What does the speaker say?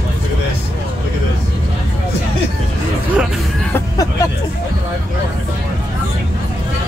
Look at this. Look at this. Look at this.